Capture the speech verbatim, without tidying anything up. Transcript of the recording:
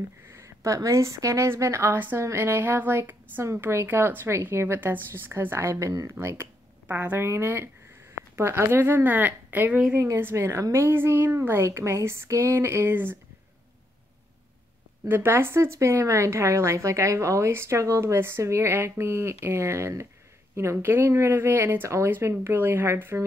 But my skin has been awesome, and I have like some breakouts right here, but that's just 'cause I've been like bothering it. But other than that, everything has been amazing. Like, my skin is the best it's been in my entire life. Like, I've always struggled with severe acne and, you know, getting rid of it, and it's always been really hard for me.